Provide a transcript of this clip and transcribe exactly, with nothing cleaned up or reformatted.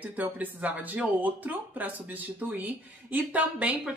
Então eu precisava de outro pra substituir. E também porque